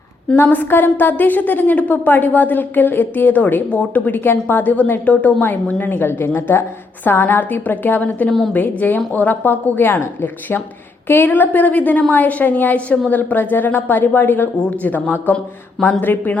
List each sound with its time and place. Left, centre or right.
0.5 s a woman's voice: left